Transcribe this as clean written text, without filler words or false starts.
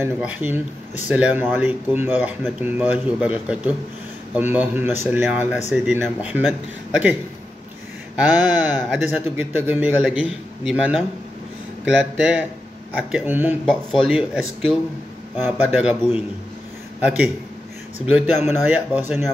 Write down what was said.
Bismillahirrahmanirrahim. Assalamualaikum warahmatullahi wabarakatuh. Allahumma salli ala Sayyidina Muhammad. Okey. Ada satu berita gembira lagi di mana Kelantan akan umum portfolio SQ pada Rabu ini. Okey. Sebelum itu, aku nak ayat bahawasanya.